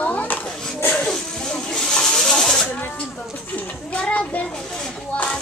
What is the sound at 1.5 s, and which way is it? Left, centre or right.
Snake, centre.